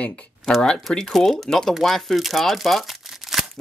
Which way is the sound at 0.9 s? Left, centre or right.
Centre.